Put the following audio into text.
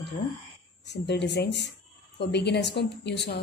இதுவும் simple designs for பிகினர்ஸ்க்கும் use.